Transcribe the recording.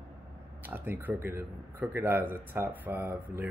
I think Crooked I is a top 5 lyricist.